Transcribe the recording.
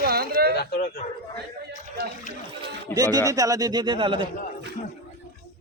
दे दे दे त्याला, दे दे दे त्याला दे.